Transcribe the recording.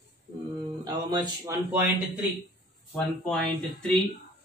How much? 1.3, 1.3.